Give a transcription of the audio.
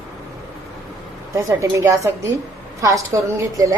त्यासाठी मी गॅस अगदी फास्ट करून घेतलेला आहे.